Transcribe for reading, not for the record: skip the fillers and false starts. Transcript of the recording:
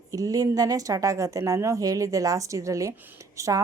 ಇಲ್ಲಿಂದನೇ ಸ್ಟಾರ್ಟ್ ಆಗುತ್ತೆ. ನಾನು ಹೇಳಿದ್ದೆ ಲಾಸ್ಟ್ ಇದರಲ್ಲಿ.